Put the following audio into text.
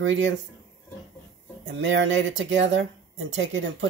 Ingredients and marinate it together and take it and put